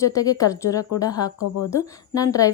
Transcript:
ಜೊತೆಗೆ ಖರ್ಜೂರ ಕೂಡ ಹಾಕ್ಕೋಬೋದು. ನಾನು ಡ್ರೈ.